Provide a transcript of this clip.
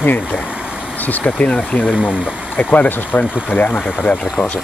Niente, si scatena la fine del mondo. E qua adesso sparano tutte le anatre per le altre cose.